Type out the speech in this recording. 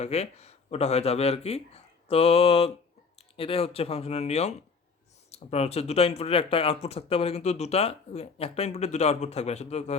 থাকে ওটা হয়ে যাবে আর কি। তো এটাই হচ্ছে ফাংশনের নিয়ম। আপনার হচ্ছে দুটো ইনপুটের একটা আউটপুট থাকতে পারে, কিন্তু একটা ইনপুটের দুটো আউটপুট থাকবে, সেটা।